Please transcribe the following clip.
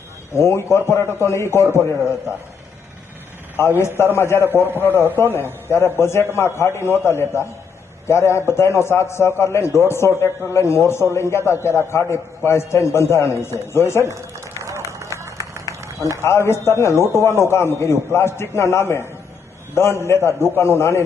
હું કોર્પોરેટર હતો ને એ કોર્પોરેટર હતા. આ વિસ્તારમાં જ્યારે કોર્પોરેટર હતો ને ત્યારે બજેટમાં ખાડી નહોતા લેતા, ત્યારે આ બધાનો સાથ સહકાર લઈને 150 ટ્રેક્ટર લઈને મોરસો લઈને ગયા હતા, ત્યારે આ ખાડી પાસ થઈને બંધારણી છે, જોઈ છે ને. અને આ વિસ્તારને લૂંટવાનું કામ કર્યું. પ્લાસ્ટિકના નામે દંડ લેતા, દુકાનો નાની.